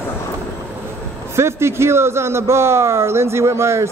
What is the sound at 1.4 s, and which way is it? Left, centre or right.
Speech, right.